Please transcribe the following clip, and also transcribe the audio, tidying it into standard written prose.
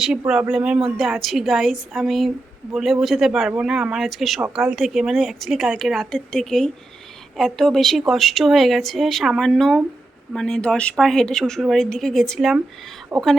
বেশি প্রবলেমের মধ্যে আছি গাইস, আমি বলে বোঝাতে পারবো না। আমার আজকে সকাল থেকে, মানে অ্যাকচুয়ালি কালকে রাতের থেকেই এত বেশি কষ্ট হয়ে গেছে। সামান্য মানে 10 পা হেঁটে শ্বশুরবাড়ির দিকে গেছিলাম, ওখানে।